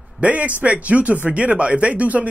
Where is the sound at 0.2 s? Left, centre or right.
Right.